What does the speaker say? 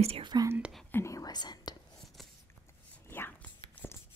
Your friend and who isn't. Yeah.